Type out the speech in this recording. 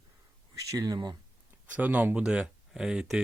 Ущільнимо. Все одно буде йти.